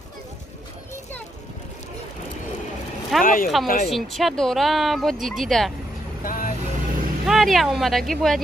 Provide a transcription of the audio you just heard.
Ҳама қамошинча дора бо дидида. Ҳар як омадагӣ бояд.